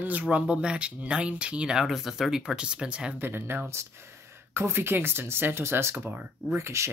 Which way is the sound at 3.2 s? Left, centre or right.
Right.